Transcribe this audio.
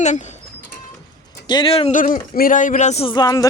Geliyorum, dur Mira'yı biraz hızlandır.